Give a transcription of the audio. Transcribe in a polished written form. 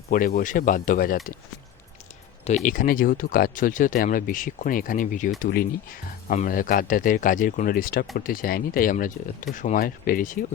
উপরে বসে বাদ্য বাজাতে। তো এখানে যেহেতু কাজ চলছে, তাই আমরা বেশিক্ষণ এখানে ভিডিও তুলিনি। আমরা তাদের কাজের কোনো ডিস্টার্ব করতে চাইনি, তাই আমরা যত সময় পেরেছি।